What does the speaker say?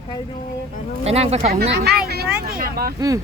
ไปนั่งไปเของน้ำ